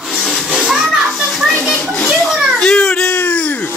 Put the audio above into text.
Turn off the freaking computer! You do!